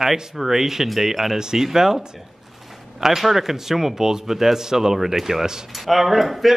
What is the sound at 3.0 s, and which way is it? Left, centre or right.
A man's voice, centre.